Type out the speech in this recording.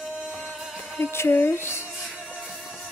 Pictures.